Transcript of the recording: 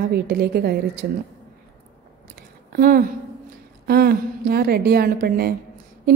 വീട്ടിലേക്ക് കയറി ചെന്നു. ആ ആ ഞാൻ റെഡിയാണ് പെണ്ണേ.